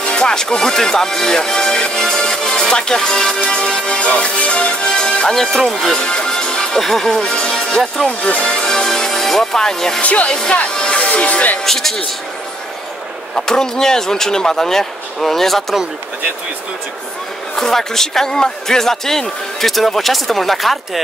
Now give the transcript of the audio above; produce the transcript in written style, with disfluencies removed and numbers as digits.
Patrz, kogutym tam bije. To takie. A niy trōmbi. Niy trōmbi. Ô panie. Cio, przycisk. A prōnd niy je włōnczōny bada, niy? No, niy zatrōmbi. A gdzie tu jest kluczyk, kurwa? Kurwa, kluczyka niy ma. Tu je na tyn. Tu je tyn nowoczesny, to można kartã.